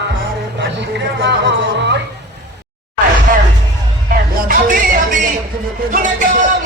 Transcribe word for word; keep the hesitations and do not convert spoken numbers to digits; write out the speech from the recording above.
अभी अभी तूने।